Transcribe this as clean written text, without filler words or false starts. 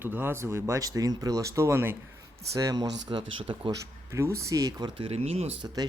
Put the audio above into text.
Тут газовий, бачите, він прилаштований. Це можна сказати, що також плюс цієї квартири, мінус це те,